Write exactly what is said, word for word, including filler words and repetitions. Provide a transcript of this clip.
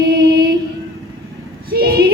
Shri.